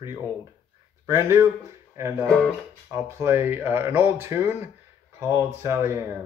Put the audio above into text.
Pretty old. It's brand new, and I'll play an old tune called Sallyann.